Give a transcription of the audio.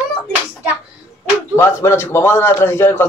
Listo, ya. Bueno, chicos, vamos a hacer una transición.